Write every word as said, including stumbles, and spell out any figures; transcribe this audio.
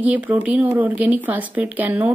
ये प्रोटीन और organic phosphate can not.